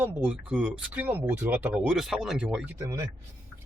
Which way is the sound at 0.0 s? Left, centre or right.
Centre.